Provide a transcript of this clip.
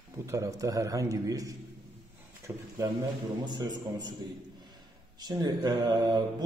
Bu tarafta herhangi bir köpüklenme durumu söz konusu değil. Şimdi bu